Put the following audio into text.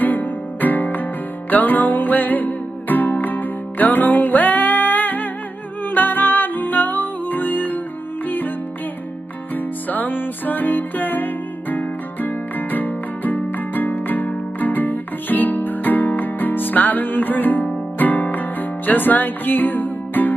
Don't know where, don't know when, but I know you'll meet again some sunny day. Keep smiling through, just like you.